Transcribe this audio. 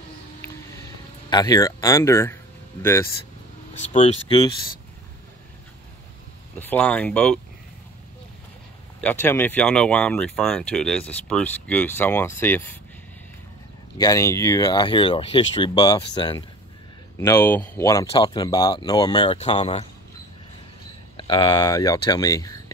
Out here under this spruce goose, the flying boat. Y'all tell me if y'all know why I'm referring to it as a spruce goose. I want to see if you got any of you out here that are history buffs and know what I'm talking about, know Americana. Y'all tell me.